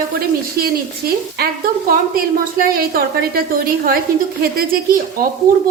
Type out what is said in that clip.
করে মিশিয়ে নিচ্ছি। একদম কম তেল মশলায় এই তরকারিটা তৈরি হয়, কিন্তু খেতে যে কি অপূর্ব।